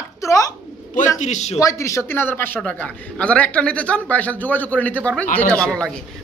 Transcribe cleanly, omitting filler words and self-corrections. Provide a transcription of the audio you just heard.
মাত্র 3500। 3500, 3500 টাকা। আর যারা একটা নিতে চান ভাইয়ের সাথে যোগাযোগ করে নিতে পারবেন, যেটা ভালো লাগে।